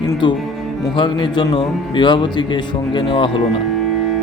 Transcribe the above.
কিন্তু মুখাগ্নির জন্য বিভাবতীকে সঙ্গে নেওয়া হলো না।